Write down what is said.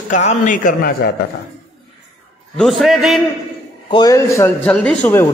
काम नहीं करना चाहता था। दूसरे दिन कोयल जल्दी सुबह।